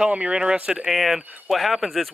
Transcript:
Tell them you're interested, and what happens is